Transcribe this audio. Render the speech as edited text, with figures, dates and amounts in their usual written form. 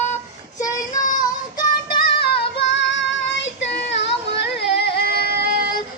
সেই নৌকাটা বাইতে আমার।